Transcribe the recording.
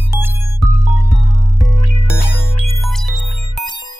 (no speech)